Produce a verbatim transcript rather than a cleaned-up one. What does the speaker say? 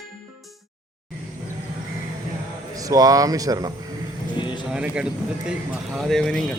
സ്വാമി ശരണം. അങ്ങനെ കടുത്തുരുത്തി മഹാദേവനെയും കണ്ടു.